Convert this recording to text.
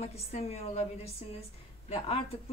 İstemiyor olabilirsiniz ve artık bu